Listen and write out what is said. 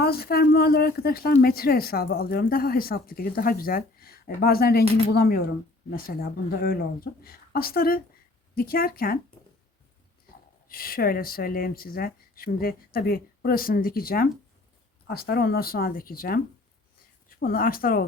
Bazı fermuarlar arkadaşlar metre hesabı alıyorum. Daha hesaplı geliyor, daha güzel. Bazen rengini bulamıyorum mesela. Bunda öyle oldu. Astarı dikerken şöyle söyleyeyim size. Şimdi tabii burasını dikeceğim. Astarı ondan sonra dikeceğim. Bunu astar oldu.